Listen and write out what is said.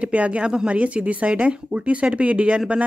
पे आ गया। अब हमारी ये सीधी साइड है, उल्टी साइड पे ये डिजाइन बना।